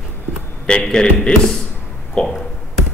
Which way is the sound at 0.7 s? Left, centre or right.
Centre.